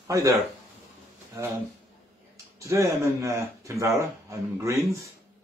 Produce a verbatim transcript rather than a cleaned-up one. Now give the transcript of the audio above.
Hi there. Um, today I'm in uh, Kinvara, I'm in Greens.